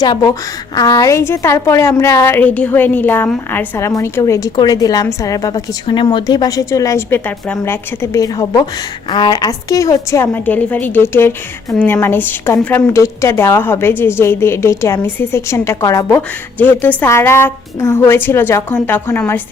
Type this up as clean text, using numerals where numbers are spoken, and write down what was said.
যাব। আর এই যে তারপরে আমরা রেডি হয়ে নিলাম, আর সারামণিকেও রেডি করে দিলাম। সারার বাবা কিছুক্ষণের মধ্যেই বাসায় চলে আসবে, তারপর আমরা একসাথে বের হব। আর আজকেই হচ্ছে আমার ডেলিভারি ডেটের মানে কনফার্ম ডেটটা দেওয়া হবে, যে যেই ডেটে আমি সি সেকশনটা করাবো। যেহেতু সারা হয়েছিল যখন, তখন আমার